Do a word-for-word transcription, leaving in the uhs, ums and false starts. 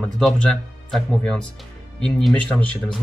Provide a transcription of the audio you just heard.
Dobrze, tak mówiąc. Inni myślą, że siedem.